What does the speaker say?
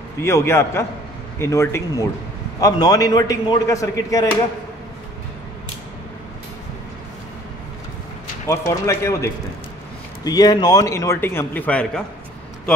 तो ये हो गया आपका इन्वर्टिंग मोड। अब non inverting mode का सर्किट क्या रहेगा और फॉर्मूला क्या है वो देखते हैं। तो ये है non inverting amplifier का। तो